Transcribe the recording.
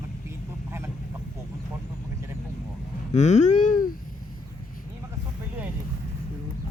มันปีนปุ๊บให้มันกระโปงมันพ้นปุ๊บมันก็จะได้พุ่งออก นี่มันก็ซุดไปเรื่อยดิ